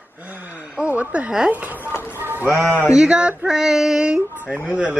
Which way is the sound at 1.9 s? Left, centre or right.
Left.